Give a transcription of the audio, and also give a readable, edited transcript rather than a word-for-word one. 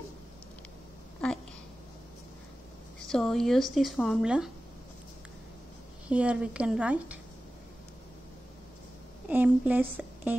I. So use this formula. Here we can write m plus a.